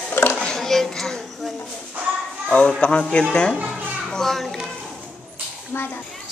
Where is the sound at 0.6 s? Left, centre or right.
Centre.